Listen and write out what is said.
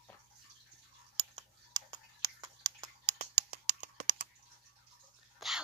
That